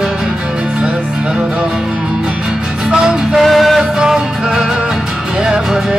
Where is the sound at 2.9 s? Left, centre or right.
Right.